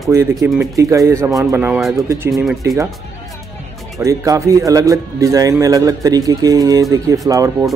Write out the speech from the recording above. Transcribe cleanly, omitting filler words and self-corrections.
को ये देखिए मिट्टी का ये सामान बना हुआ है जो कि चीनी मिट्टी का, और ये काफ़ी अलग अलग डिज़ाइन में अलग अलग तरीके के ये देखिए फ्लावर पॉट।